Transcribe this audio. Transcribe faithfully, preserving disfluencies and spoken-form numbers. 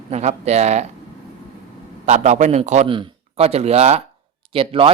นะครับ แต่ ตัดออกไปหนึ่งคนก็จะเหลือ เจ็ดร้อย